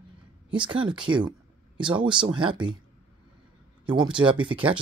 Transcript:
He's kind of cute. He's always so happy. He won't be too happy if he catches.